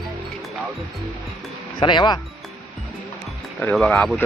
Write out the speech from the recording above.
चला यावा. तर हे बघा, अबू.